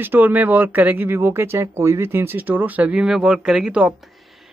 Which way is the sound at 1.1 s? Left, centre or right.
Right.